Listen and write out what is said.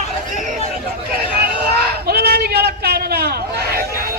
முதலாளிகளுக்கானதா?